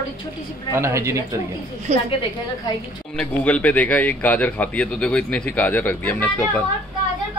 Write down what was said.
छोटी सी खाना हाइजीनिक तरीके। खिला के देखेगा खाएगी। हमने गूगल पे देखा एक गाजर खाती है, तो देखो इतनी सी गाजर रख दी हमने इसके ऊपर।